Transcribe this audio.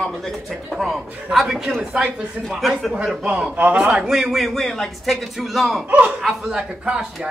I'ma let you take the prom. I've been killing ciphers since my high school had a bomb. It's like win, win, win, like it's taking too long. I feel like Kakashi, I